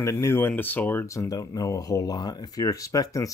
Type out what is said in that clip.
New into swords and don't know a whole lot. If you're expecting